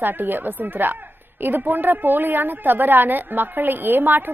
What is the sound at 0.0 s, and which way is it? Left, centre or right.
A woman's voice, right.